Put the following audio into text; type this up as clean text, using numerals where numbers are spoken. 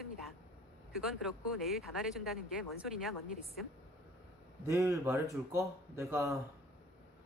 습니다. 그건 그렇고 내일 다 말해준다는 게 뭔 소리냐, 뭔 일 있음? 내일 말해줄 거? 내가.